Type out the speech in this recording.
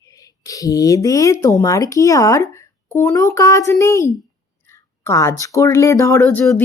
খেয়ে দেয়ে তোমার কি আর কোনো কাজ নেই? কাজ করলে ধরো যদি।